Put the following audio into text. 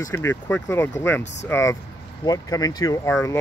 It's going to be a quick little glimpse of what coming to our